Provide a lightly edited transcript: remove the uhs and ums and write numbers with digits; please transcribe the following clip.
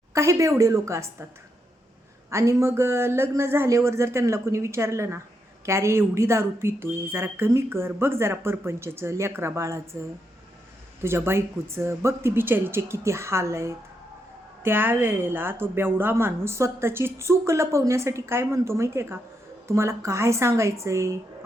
काही बेवडे लोक असतात आणि मग लग्न झाल्यावर जर त्यांना कोणी विचारलं ना की अरे एवढी दारू पितोय, जरा कमी कर, बघ जरा परपंचाचं, लेकरा बाळाचं, तुझ्या बायकोचं बघ, ती बिचारीचे किती हाल आहेत. त्यावेळेला तो बेवडा माणूस स्वतःची चूक लपवण्यासाठी काय म्हणतो माहिती आहे का? तुम्हाला काय सांगायचंय?